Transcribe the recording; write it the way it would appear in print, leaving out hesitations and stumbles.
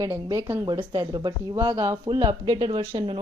ಹೆಂಗೆ ಬೇಕಂಗೆ ಬಡಿಸ್ತಾ ಇದ್ರು. ಬಟ್ ಇವಾಗ ಫುಲ್ ಅಪ್ಡೇಟೆಡ್ ವರ್ಷನ್ನು.